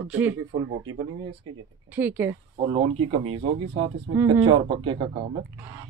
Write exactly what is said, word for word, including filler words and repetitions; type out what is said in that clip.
जी। भी फुल बूटी बनी हुई है इसके, ये देखें। ठीक है। और लोन की कमीज होगी साथ इसमें, कच्चा और पक्के का काम है।